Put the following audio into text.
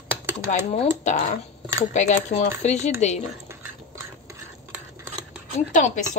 Vai montar. Vou pegar aqui uma frigideira. Então, pessoal,